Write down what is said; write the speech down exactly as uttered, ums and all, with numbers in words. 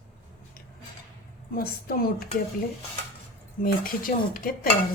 मस्त मुटके आपले मेथीचे मुटके तयार.